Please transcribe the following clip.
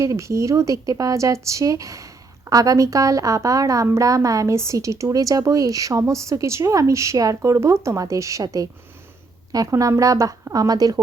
ভিড়ও দেখতে পাওয়া যাচ্ছে। আগামীকাল আবার আমরা মায়ামি সিটি ট্যুরে যাব। এই সমস্ত কিছু আমি শেয়ার করব তোমাদের সাথে। এখন আমরা আমাদের।